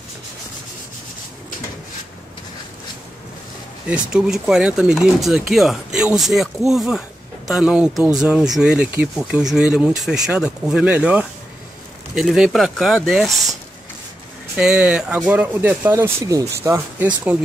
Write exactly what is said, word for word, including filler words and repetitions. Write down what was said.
Esse tubo de quarenta milímetros aqui, ó, eu usei a curva, tá? Não tô usando o joelho aqui porque o joelho é muito fechado, a curva é melhor. Ele vem pra cá, desce. É, agora o detalhe é o seguinte, tá? Esse conduíte